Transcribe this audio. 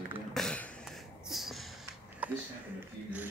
This happened a few years.